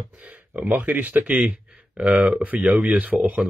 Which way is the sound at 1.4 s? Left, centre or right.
Right.